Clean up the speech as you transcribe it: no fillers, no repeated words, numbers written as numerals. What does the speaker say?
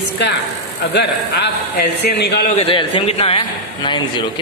इसका अगर आप एलसीएम निकालोगे तो एलसीएम कितना आया? 90।